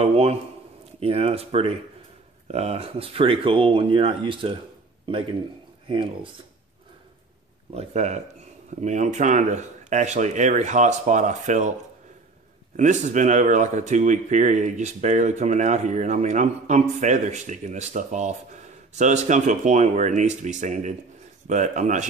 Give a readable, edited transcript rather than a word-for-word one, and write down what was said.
One, you know, that's pretty cool when you're not used to making handles like that. I mean, I'm trying to actually every hot spot I felt, and this has been over like a 2-week period, just barely coming out here. And I mean, I'm feather sticking this stuff off. So it's come to a point where it needs to be sanded, but I'm not sure.